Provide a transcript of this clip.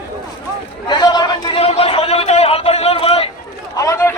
যেতে পারবেন, দিয়ে যাবেন ভাই, সহযোগিতায় হাত বাড়িয়ে দেবেন ভাই। আমাদের।